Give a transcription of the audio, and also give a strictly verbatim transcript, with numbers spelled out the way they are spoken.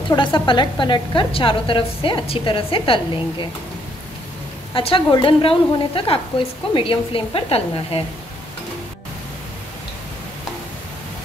थोड़ा सा पलट पलट कर चारों तरफ से अच्छी तरह से तल लेंगे। अच्छा गोल्डन ब्राउन होने तक आपको इसको मीडियम फ्लेम पर तलना है।